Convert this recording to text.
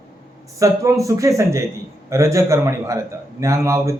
सत्वम सुखे संजयती रज कर्मणी भारत ज्ञानमावृत्य.